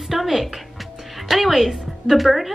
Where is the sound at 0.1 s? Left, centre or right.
Centre.